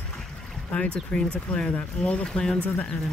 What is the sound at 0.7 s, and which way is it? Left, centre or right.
Speech, centre.